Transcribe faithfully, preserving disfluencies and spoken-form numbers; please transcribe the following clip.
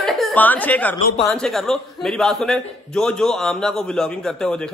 पाँच छह कर लो, पाँच छह कर लो। मेरी बात सुने, जो जो आमना को व्लॉगिंग करते हुए देखा।